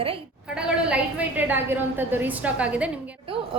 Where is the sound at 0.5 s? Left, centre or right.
Centre.